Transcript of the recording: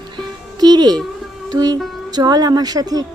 কী রে, তুই চল আমার সাথে।